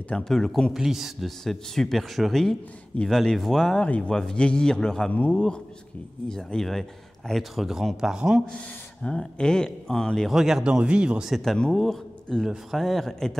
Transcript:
Est un peu le complice de cette supercherie. Il va les voir, il voit vieillir leur amour, puisqu'ils arrivent à être grands-parents, hein, et en les regardant vivre cet amour, le frère est